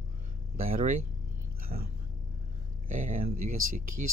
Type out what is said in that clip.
battery, and you can see key.